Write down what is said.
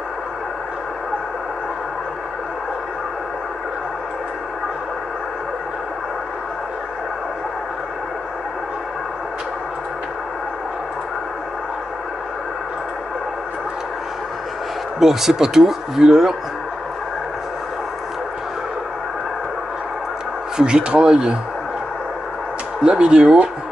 Bon, c'est pas tout, vu l'heure. Faut que je travaille la vidéo.